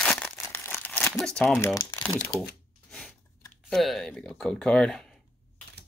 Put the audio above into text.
I miss Tom, though. He was cool. Here we go. Code card.